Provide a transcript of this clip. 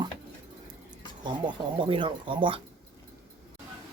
หอมบ่หอมบ่พี่น้องหอมบ่